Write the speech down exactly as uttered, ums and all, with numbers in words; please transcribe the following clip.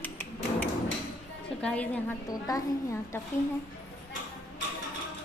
तो गाइस यहाँ तोता है, यहाँ टफी है।